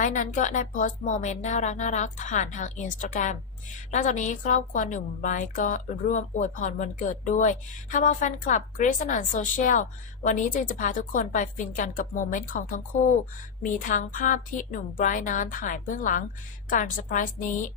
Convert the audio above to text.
นั้นก็ได้โพสต์โมเมนต์น่ารักน่ารักผ่านทางอินสตาแกรม นอกจากนี้ครอบครัวหนุ่มไบรท์ก็ร่วมอวยพรวันเกิดด้วยทำเอาแฟนคลับกรี๊ดสนั่นโซเชียล วันนี้จึงจะพาทุกคนไปฟินกันกับโมเมนต์ของทั้งคู่ มีทั้งภาพที่หนุ่มไบรท์นั้นถ่ายเบื้องหลังการเซอร์ไพรส์นี้